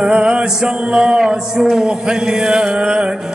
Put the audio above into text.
ما شاء الله شو حليان.